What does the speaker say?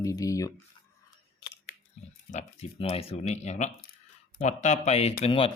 ดีๆ อยู่ หลัก 10 หน่วยสูตรนี้อย่างเนาะ งวดต่อไปเป็นงวด